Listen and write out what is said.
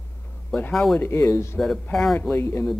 But how it is that apparently in the